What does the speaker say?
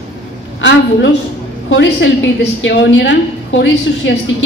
Άβουλος, χωρίς ελπίδες και όνειρα, χωρίς ουσιαστική.